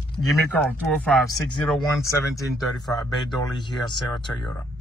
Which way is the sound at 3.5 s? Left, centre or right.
Centre.